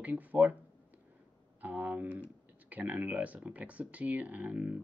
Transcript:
Looking for. It can analyze the complexity and